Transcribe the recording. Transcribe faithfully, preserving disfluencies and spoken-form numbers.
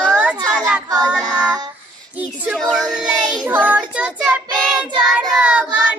ছলা কলা। কিছু বললেই ধরছো চেপে জনগণ।